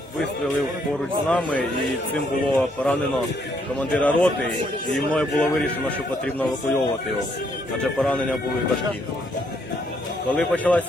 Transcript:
Вистрілив поруч з нами, і цим було поранено командира роти, і мною було вирішено, що потрібно евакуйовувати його, адже поранення були важкі. Коли почалася